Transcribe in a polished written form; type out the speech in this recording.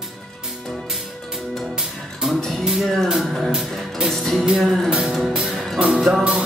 Und hier ist hier und doch.